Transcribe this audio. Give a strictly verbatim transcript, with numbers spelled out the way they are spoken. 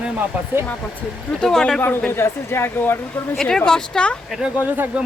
মাপ আছে। মাপ আছে, দ্রুত অর্ডার করবেন। আছে, যে আগে অর্ডার করবেন। এটার গজটা? এটার গজ থাকবে।